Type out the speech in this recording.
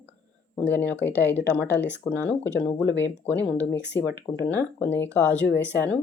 ముందుగా నేను ఒకైతే 5 టమాటాలు తీసుకున్నాను. కొంచెం నువ్వులు వేపుకొని ముందు మిక్సీ పట్టుకుంటున్నా. కొన్ని కాజు వేసాను.